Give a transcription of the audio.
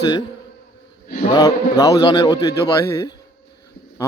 রাউজানের ঐতিহ্যবাহী।